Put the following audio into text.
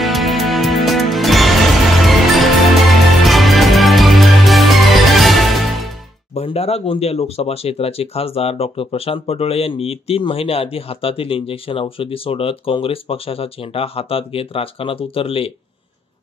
भंडारा गोंदिया लोकसभा क्षेत्राचे खासदार डॉक्टर प्रशांत पडोळे यांनी 3 महिन्याआधी हातातील इंजेक्शन औषधी सोडत काँग्रेस पक्षाचा झेंडा हातात घेत राजकारणात उतरले.